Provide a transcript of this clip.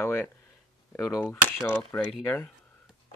It'll show up right here.